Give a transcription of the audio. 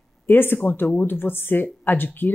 Esse conteúdo você adquire.